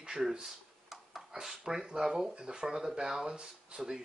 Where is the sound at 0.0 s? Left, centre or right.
Centre.